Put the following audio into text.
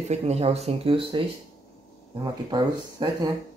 Feito, né, já o 5 e o 6. Vamos aqui para o 7, né?